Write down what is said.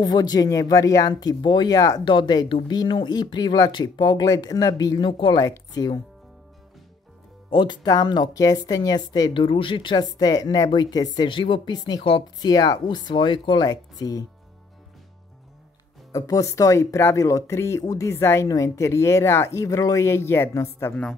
Uvođenje varijanti boja dodaje dubinu i privlači pogled na biljnu kolekciju. Od tamno kestenjaste do ružičaste, ne bojte se živopisnih opcija u svojoj kolekciji. Postoji pravilo 3 u dizajnu enterijera i vrlo je jednostavno.